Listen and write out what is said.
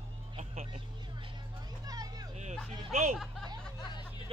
Yeah, she the GOAT. She the